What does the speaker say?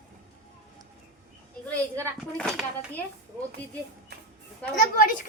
এগুলো এই জায়গায় রাখবো নাকি গাদা দিয়ে রোদ দিয়ে দিয়ে। এটা পরিষ্কার।